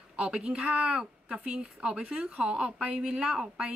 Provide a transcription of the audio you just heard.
ออกไปกินข้าวกับฟินออกไปซื้อของออกไปวิลล่าออกไป